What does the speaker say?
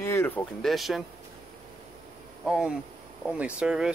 Beautiful condition. Only service.